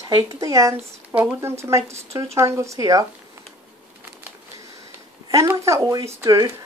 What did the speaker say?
Take the ends, fold them to make these two triangles here. And like I always do,